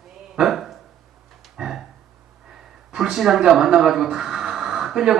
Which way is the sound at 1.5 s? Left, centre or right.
Centre.